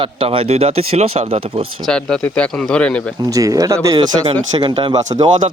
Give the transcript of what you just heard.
চারটা ভাই, দুই দাঁতে ছিল, চার দাঁতে পড়ছে। চার দাঁতে তো এখন ধরে নেবে। জি, এটা সেকেন্ড টাইম বাচ্চা দিয়ে। অদাঁত।